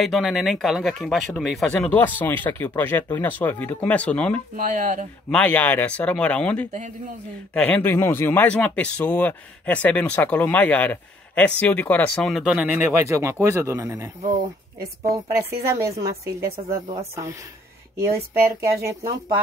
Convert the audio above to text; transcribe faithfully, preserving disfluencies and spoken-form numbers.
E Dona Neném Calanga aqui embaixo do meio, fazendo doações, tá aqui o projeto Doe na Sua Vida. Como é seu nome? Maiara. Maiara. A senhora mora onde? Terreno do Irmãozinho. Terreno do Irmãozinho. Mais uma pessoa recebendo o sacolão, Maiara. É seu de coração, né? Dona Neném vai dizer alguma coisa, Dona Neném? Vou. Esse povo precisa mesmo, Marcílio, dessas doações. E eu espero que a gente não pare.